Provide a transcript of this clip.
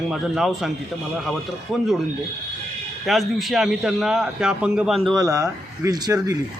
माझं नाव सांग तिथं, मला हवं तर फोन जोडून दे. त्याच दिवशी आम्ही त्यांना त्या अपंग बांधवाला व्हीलचेअर दिली.